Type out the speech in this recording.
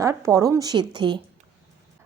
পরম সিদ্ধি।